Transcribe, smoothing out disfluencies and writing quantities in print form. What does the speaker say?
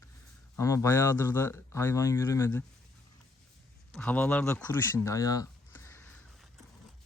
Ama bayağıdır da hayvan yürümedi. Havalar da kuru şimdi. Ayağı.